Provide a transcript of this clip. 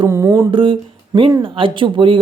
3 மின் அச்சுப்பொறிகள்.